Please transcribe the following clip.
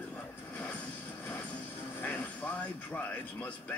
And five tribes must